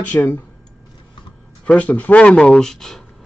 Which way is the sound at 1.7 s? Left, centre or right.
Left.